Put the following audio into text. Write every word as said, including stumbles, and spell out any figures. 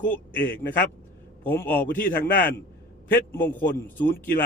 คู่เอกนะครับ ผมออกไปที่ทางด้านเพชรมงคลศูนย์กีฬา